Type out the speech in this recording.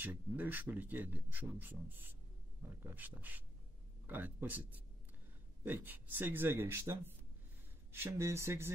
Şeklinde 3 bölü 2 elde etmiş olursunuz arkadaşlar. Gayet basit. Peki 8'e geçtim. Şimdi 8.